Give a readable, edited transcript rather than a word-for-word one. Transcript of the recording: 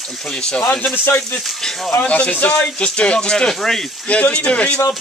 And pull yourself in. Hands on the side of this. Hands on the side. Just do it. Just do it. Breathe. Yeah, just do it. Breathe. I'll